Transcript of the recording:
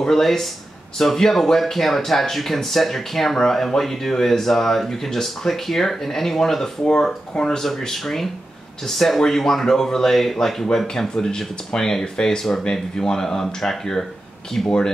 Overlays. So if you have a webcam attached, you can set your camera, and what you do is you can just click here in any one of the four corners of your screen to set where you wanted to overlay like your webcam footage if it's pointing at your face, or maybe if you want to track your keyboard.